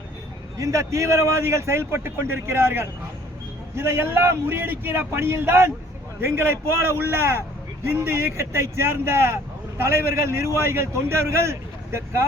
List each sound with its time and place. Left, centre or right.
0.5 s a man's voice: right